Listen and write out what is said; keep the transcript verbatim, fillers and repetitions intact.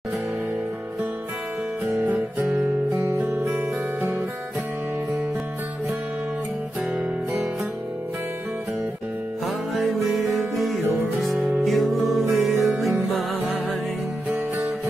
I will be yours, you will be mine.